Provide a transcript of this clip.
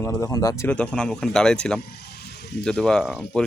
ওনারা যখন যাচ্ছিল তখন আমি ওখানে দাঁড়িয়েছিলাম, যদিও বা।